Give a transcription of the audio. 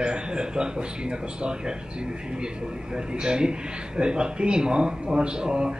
Tarkovszkijnak a Stalker című filmjét fogjuk vetíteni. A téma az a